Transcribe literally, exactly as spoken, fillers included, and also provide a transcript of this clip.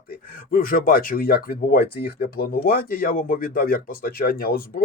Ви вже бачили, як відбувається їхнє планування. Я вам повідав, як постачання озброєння.